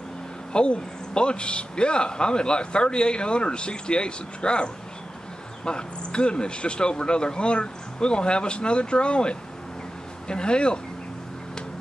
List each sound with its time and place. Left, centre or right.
0.5 s speech: left
5.7 s speech: left